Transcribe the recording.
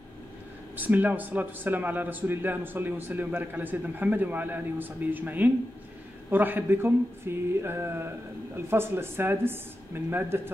بسم الله والصلاة والسلام على رسول الله، نصلي ونسلم ونبارك على سيدنا محمد وعلى آله وصحبه أجمعين. أرحب بكم في الفصل السادس من مادة.